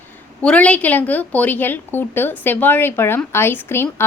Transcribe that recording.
உருளைக்கிழங்கு பொரியல், கூட்டு, செவ்வாழைப்பழம், ஐஸ்கிரீம்.